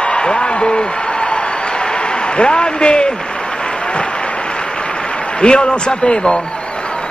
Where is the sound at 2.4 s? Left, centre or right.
Left.